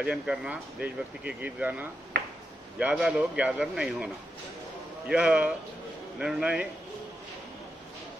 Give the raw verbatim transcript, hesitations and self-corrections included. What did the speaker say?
भजन करना, देशभक्ति के गीत गाना, ज़्यादा लोग गैदर नहीं होना, यह निर्णय।